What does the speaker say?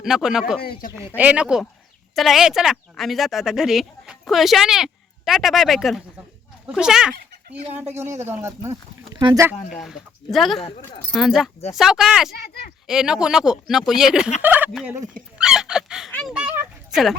नको नको, ए नको, चला, ए चला, आम्ही जातो आता घरी. खुशाने tata bye bye कर खुशा. ती अंडा घेऊन ये का जाऊन घात ना. हा जा. अंडा अंडा. जा ग, हा जा, सावकाश. ए नको नको नको, ये इकडं. चला.